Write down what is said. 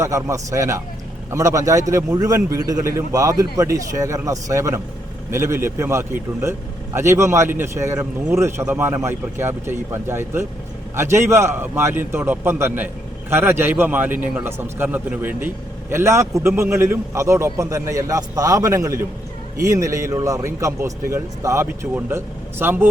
കർമ്മസേന നമ്മുടെ പഞ്ചായത്തിലെ മുഴുവൻ വീടുകളിലും വാതിൽപ്പടി ശേഖരണ സേവനം നിലവിൽ ലഭ്യമാക്കിയിട്ടുണ്ട്. അജൈവ മാലിന്യ ശേഖരം 100% പ്രഖ്യാപിച്ച ഈ പഞ്ചായത്ത് അജൈവ മാലിന്യത്തോടൊപ്പം തന്നെ ഖര ജൈവ മാലിന്യങ്ങളുടെ സംസ്കരണത്തിനു വേണ്ടി എല്ലാ കുടുംബങ്ങളിലും അതോടൊപ്പം തന്നെ എല്ലാ സ്ഥാപനങ്ങളിലും ഈ നിലയിലുള്ള റിംഗ് കമ്പോസ്റ്റുകൾ സ്ഥാപിച്ചുകൊണ്ട്.